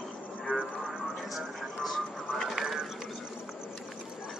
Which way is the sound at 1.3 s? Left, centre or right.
Centre.